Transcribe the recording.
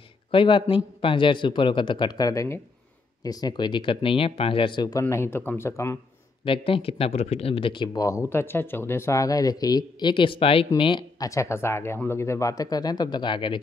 कोई बात नहीं, 5000 से ऊपर होगा तो कट कर देंगे, इसमें कोई दिक्कत नहीं है। 5000 से ऊपर नहीं तो कम से कम देखते हैं कितना प्रॉफिट। देखिए बहुत अच्छा 1400 आ गए। देखिए एक स्पाइक में अच्छा खासा आ गया। हम लोग इधर बातें कर रहे हैं तब तक आ गया। देखिए।